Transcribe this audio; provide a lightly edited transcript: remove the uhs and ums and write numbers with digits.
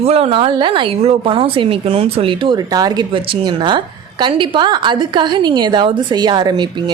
இவ்வளோ நாளில் நான் இவ்வளோ பணம் சேமிக்கணும்னு சொல்லிட்டு ஒரு டார்கெட் வச்சிங்கன்னா கண்டிப்பாக அதுக்காக நீங்கள் ஏதாவது செய்ய ஆரம்பிப்பீங்க.